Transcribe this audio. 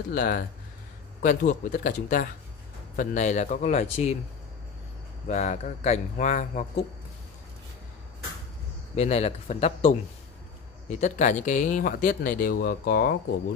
Là quen thuộc với tất cả chúng ta. Phần này là có các loài chim và các cành hoa, hoa cúc. Bên này là cái phần đắp tùng. Thì tất cả những cái họa tiết này đều có của bốn.